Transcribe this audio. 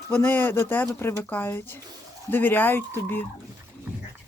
Вони до тебе привикають, довіряють тобі.